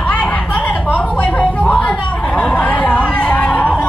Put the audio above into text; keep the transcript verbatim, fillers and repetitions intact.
Ê, tới đây là bộ nó quay phim nó quên đâu.